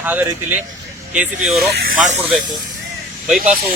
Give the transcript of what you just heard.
ಆಗೋ ರೀತಿಲಿ KCB ಅವರು ಮಾಡಿಕೊಡ್ಬೇಕು. ಬೈಪಾಸು.